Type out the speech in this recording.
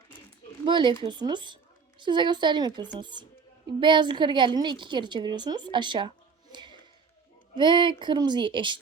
Böyle yapıyorsunuz. Size gösterdiğim yapıyorsunuz. Beyaz yukarı geldiğinde iki kere çeviriyorsunuz aşağı. Ve kırmızıyı eşit.